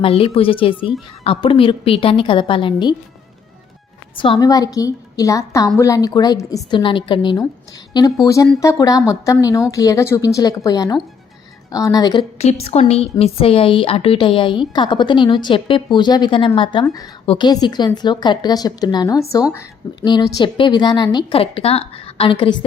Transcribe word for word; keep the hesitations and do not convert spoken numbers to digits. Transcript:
మళ్ళీ పూజ చేసి అప్పుడు మీరు పీఠాన్ని కదపాలండి. స్వామివారికి ఇలా తాంబూలాన్ని కూడా ఇస్తున్నాను ఇక్కడ నేను. నేను పూజ అంతా కూడా మొత్తం నేను క్లియర్గా చూపించలేకపోయాను. నా దగ్గర క్లిప్స్ కొన్ని మిస్ అయ్యాయి, అటు ఇటు అయ్యాయి. కాకపోతే నేను చెప్పే పూజా విధానం మాత్రం ఒకే సీక్వెన్స్లో కరెక్ట్గా చెప్తున్నాను. సో నేను చెప్పే విధానాన్ని కరెక్ట్గా అనుకరిస్తే.